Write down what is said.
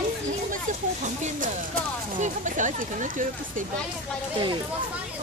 他们是 hold 旁边的，所以他们小孩子可能觉得不 stable。对。